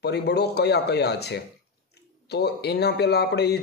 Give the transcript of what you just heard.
પરિબળો કયા કયા છે. તો એના પહેલાં આપણે એ